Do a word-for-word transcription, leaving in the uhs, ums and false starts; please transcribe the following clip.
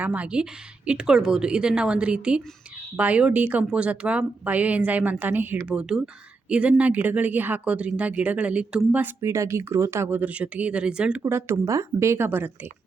ಆರಾಮಾಗಿ ಇಟ್ಕೊಳ್ಬೋದು. ಇದನ್ನು ಒಂದು ರೀತಿ ಬಯೋ ಡಿಕಂಪೋಸ್ ಅಥವಾ ಬಯೋ ಎಂಜೈಮ್ ಅಂತಲೇ ಹೇಳ್ಬೋದು. ಇದನ್ನು ಗಿಡಗಳಿಗೆ ಹಾಕೋದ್ರಿಂದ ಗಿಡಗಳಲ್ಲಿ ತುಂಬ ಸ್ಪೀಡಾಗಿ ಗ್ರೋತ್ ಆಗೋದ್ರ ಜೊತೆಗೆ ಇದರ ರಿಸಲ್ಟ್ ಕೂಡ ತುಂಬ ಬೇಗ ಬರುತ್ತೆ.